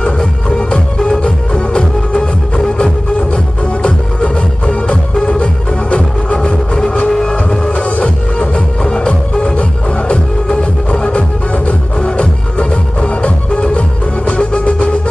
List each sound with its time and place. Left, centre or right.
0.0 s music: left